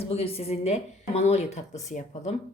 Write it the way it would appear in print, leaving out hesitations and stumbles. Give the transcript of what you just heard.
Bugün sizinle manolya tatlısı yapalım.